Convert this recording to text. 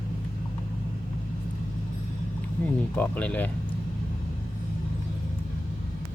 ไม่มีบอกเลยเลย